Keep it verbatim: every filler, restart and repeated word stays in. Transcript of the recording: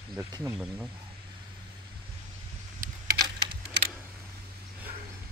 넣기는 못 넣어.